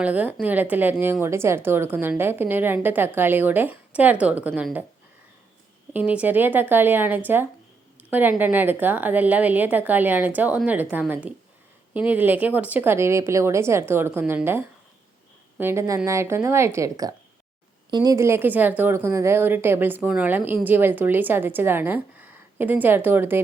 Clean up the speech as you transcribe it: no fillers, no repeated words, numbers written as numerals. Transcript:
മുളക് നീളത്തിലരിഞ്ഞതും കൂടി ചേർത്ത് കൊടുക്കുന്നുണ്ട്. പിന്നെ ഒരു 2 തക്കാളി കൂടെ ചേർത്ത് കൊടുക്കുന്നുണ്ട്. ഇനി ചെറിയ തക്കാളിയാണെന്ന് വെച്ചാൽ ഒരു 2 എണ്ണം എടുക്കുക, അതല്ല വലിയ തക്കാളിയാണെന്ന് വെച്ചാൽ ഒന്നെടുത്താൽ മതി. ഇനി ഇതിലേക്ക് കുറച്ച് കറിവേപ്പില കൂടെ ചേർത്ത് കൊടുക്കുന്നുണ്ട്. വീണ്ടും നന്നായിട്ടൊന്ന് വഴറ്റിയെടുക്കുക. ഇനി ഇതിലേക്ക് ചേർത്ത് കൊടുക്കുന്നത് 1 ടേബിൾ സ്പൂണോളം ഇഞ്ചി വെളുത്തുള്ളി ചതച്ചതാണ്. ഇതും ചേർത്ത് കൊടുത്ത്.